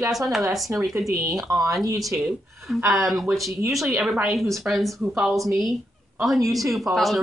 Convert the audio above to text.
Guys want to know that's Nerika D on YouTube, which usually everybody who's friends who follows me on YouTube follows.